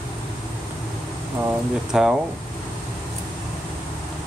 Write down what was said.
Việc tháo.